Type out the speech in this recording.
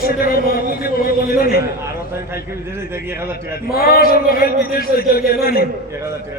টাকা মার লগে বাবার লগে না নি? আর তাই কালকে বিদেশে যাইতা গিয়ে 1000 টাকা। মাশাআল্লাহ, কাইল বিদেশ যাইতা গিয়া না নি? 1000 টাকা।